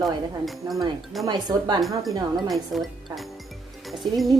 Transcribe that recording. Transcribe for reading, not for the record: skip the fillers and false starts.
ร้อยแล้วค่ะหน่อไม้สดบ้านเฮาพี่น้องหน่อไม้สดค่ะ ก็สิมี